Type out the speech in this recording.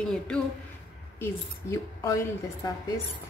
You do is you oil the surface.